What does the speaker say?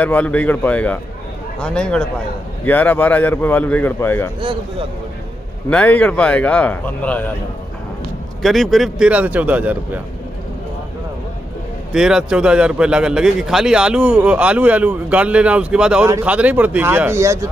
आलू नहीं गड़ पाएगा। हाँ, नहीं गड़ पाएगा। 11-12 हजार रुपये आलू नहीं गड़ पाएगा, नहीं गड़ पाएगा। 15,000। करीब करीब 13 से 14 हजार रुपया, 13-14 हजार रुपये लागत लगेगी। खाली आलू आलू आलू गाड़ लेना, उसके बाद और खाद नहीं पड़ती क्या?